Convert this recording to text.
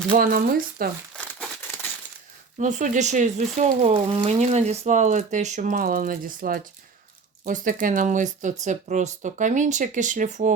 Два намиста. Ну, судячи з усього, мені надіслали те, що мало надіслати. Ось таке намисто — це просто камінчики шліфовані.